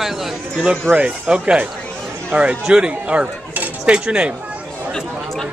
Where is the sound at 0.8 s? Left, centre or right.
Right.